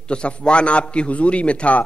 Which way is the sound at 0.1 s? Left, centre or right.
Centre.